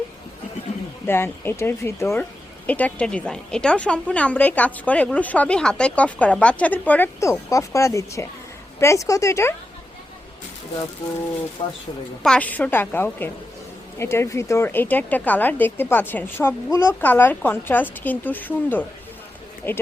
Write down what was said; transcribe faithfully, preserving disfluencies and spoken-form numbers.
দেন এটার ভিতর এটা একটা ডিজাইন, এটাও সম্পূর্ণ আমরাই কাজ করে। এগুলো সবই হাতায় কফ করা, বাচ্চাদের প্রোডাক্ট তো কফ করা দিচ্ছে। প্রাইস কত এটার? এটা আপু পাঁচশো টাকা। পাঁচশো টাকা, ওকে। এটার ভিতর এটা একটা কালার দেখতে পাচ্ছেন, সবগুলো কালার কন্ট্রাস্ট কিন্তু সুন্দর। এটা।